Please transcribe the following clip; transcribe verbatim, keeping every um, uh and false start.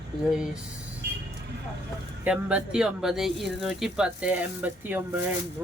Guys, എൺപത്തി ഒമ്പത് ഇരുന്നൂറ്റി പത്ത് എൺപത്തി ഒമ്പത്.